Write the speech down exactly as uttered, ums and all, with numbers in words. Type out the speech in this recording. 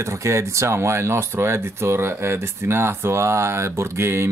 Che diciamo è il nostro editor eh, destinato a board game.